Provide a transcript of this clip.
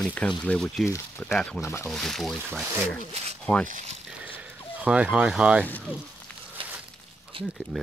When he comes live with you. But that's one of my older boys right there. Hi. Hi, hi, hi. Look at